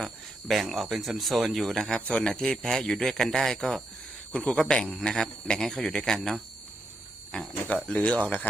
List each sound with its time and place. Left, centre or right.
0.0 s speech: centre
7.3 s a sound: centre
7.9 s speech: centre